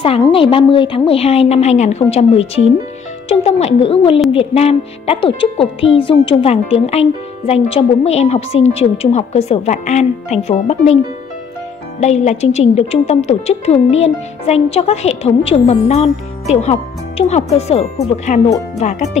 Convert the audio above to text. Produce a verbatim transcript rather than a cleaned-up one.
Sáng ngày ba mươi tháng mười hai năm hai nghìn không trăm mười chín, Trung tâm Ngoại ngữ Worldlink Việt Nam đã tổ chức cuộc thi Rung Chuông Vàng tiếng Anh dành cho bốn mươi em học sinh trường Trung học cơ sở Vạn An, thành phố Bắc Ninh. Đây là chương trình được trung tâm tổ chức thường niên dành cho các hệ thống trường mầm non, tiểu học, trung học cơ sở khu vực Hà Nội và các tỉnh.